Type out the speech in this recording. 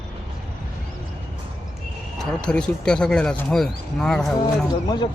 थरथरी सुटत्या सगळ्यालाच. होय, नाग आहे. मजा.